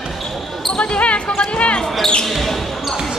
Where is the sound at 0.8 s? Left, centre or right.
Left.